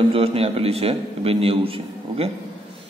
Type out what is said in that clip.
લંબચોરસની આપેલી છે કે ભાઈ 90 છે, ઓકે.